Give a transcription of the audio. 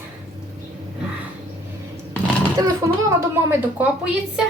Телефонувала до мами, докопується.